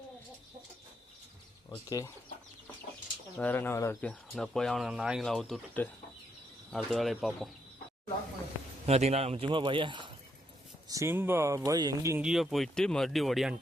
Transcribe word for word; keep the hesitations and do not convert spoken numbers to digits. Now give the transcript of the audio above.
Okay, வேறு என்ன வேலை இருக்குது? இந்த போய் அவனை நாய்ங்களை அவுத்து விட்டுட்டு அடுத்த வேலையை பார்ப்போம். பார்த்தீங்களா, நம்ம சிம்பா பையன் சிம்பா பாய் எங்கே எங்கேயோ போயிட்டு மறுபடியும் ஒடியான்ட்டான்.